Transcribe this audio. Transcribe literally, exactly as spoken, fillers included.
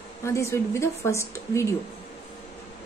This will be the first video.